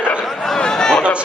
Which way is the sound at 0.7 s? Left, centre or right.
Left.